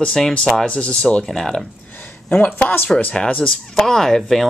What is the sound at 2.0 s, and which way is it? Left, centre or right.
Speech, left.